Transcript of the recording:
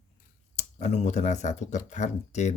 อนุโมทนาสาธุกับท่านเจน